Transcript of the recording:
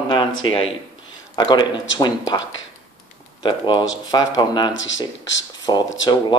I got it in a twin pack that was £5.96 for the two lot.